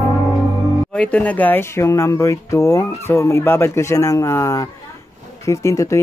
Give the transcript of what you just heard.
So ito na guys, yung number 2. So ibabad ko siya ng 15 to